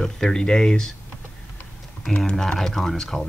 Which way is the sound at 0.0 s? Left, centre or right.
Centre.